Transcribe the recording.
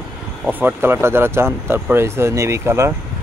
Off white কালারটা যারা চান, তারপরে নেভি কালার।